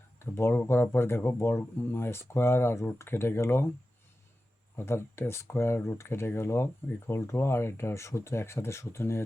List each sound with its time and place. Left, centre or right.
0.3 s speech: left
4.8 s speech: left